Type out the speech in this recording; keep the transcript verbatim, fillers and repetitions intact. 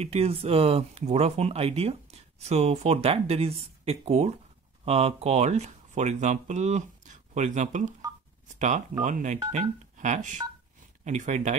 It is uh, Vodafone Idea. So for that there is a code uh, called, for example, for example star one ninety-nine hash, and if I dial